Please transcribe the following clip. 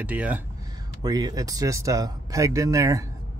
Idea where it's just pegged in there.